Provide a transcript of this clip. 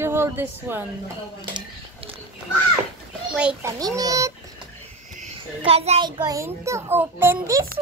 You hold this one. Wait a minute. 'Cause I going to open this.